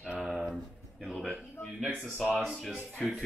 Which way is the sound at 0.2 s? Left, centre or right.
Centre.